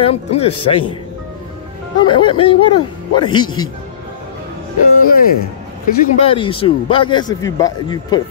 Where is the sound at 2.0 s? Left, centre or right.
Centre.